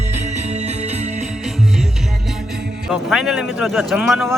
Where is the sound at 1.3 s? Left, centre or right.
Centre.